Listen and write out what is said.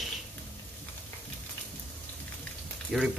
You